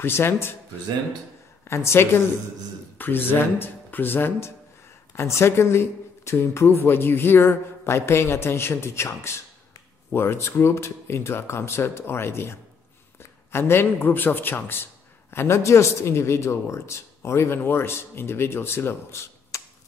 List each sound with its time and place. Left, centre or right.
0.0 s speech: left
1.6 s a man's voice: left